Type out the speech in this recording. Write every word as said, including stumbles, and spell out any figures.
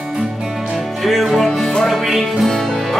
To work for a week.